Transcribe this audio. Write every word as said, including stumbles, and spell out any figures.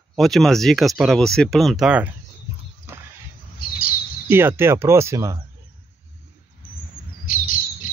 Ótimas dicas para você plantar. E até a próxima!